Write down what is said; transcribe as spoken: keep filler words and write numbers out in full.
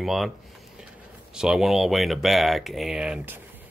On. So I went all the way in the back, and